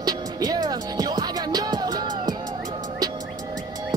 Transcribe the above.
Yeah, yo, I got no.